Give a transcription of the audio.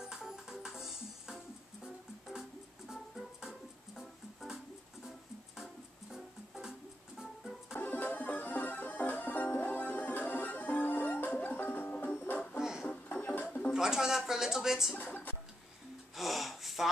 Could I try that for a little bit? Fine.